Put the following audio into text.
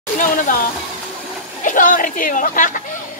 Ngono to. Iki kok ngerti.